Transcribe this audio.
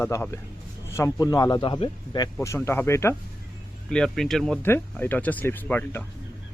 আলাদা হবে, সম্পূর্ণ আলাদা হবে। ব্যাক পোর্শনটা হবে এটা ক্লিয়ার প্রিন্টের মধ্যে, আর এটা হচ্ছে স্লিভস পার্টটা।